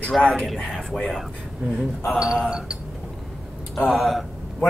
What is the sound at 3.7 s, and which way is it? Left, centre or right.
Speech, centre.